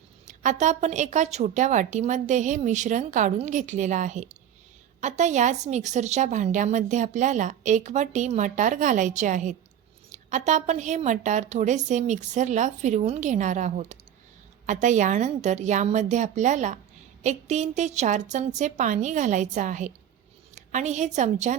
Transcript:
आता आपण एका छोट्या वाटीमध्ये हे मिश्रण काढून घेतलेलं आहे. आता याच मिक्सरच्या भांड्यामध्ये आपल्याला एक वाटी मटार घालायचे आहेत. आता आपण हे मटार थोडेसे मिक्सरला फिरवून घेणार आहोत. आता यानंतर यामध्ये आपल्याला एक 3 ते 4 चमचे पाणी घालायचं आहे आणि हे चमचा.